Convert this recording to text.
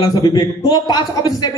Lang sa bibig. Pumapasok kami sa